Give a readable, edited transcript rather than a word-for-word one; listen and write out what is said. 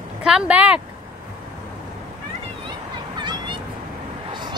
Come back.